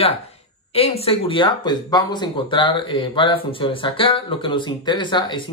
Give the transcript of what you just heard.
En seguridad, pues vamos a encontrar varias funciones acá. Lo que nos interesa es